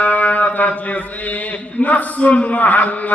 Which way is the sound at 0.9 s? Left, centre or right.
Left.